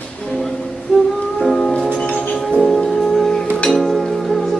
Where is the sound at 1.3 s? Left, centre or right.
Centre.